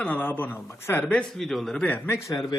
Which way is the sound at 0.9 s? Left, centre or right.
Left.